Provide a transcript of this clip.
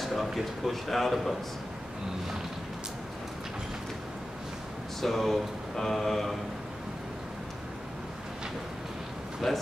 Stuff gets pushed out of us. So let's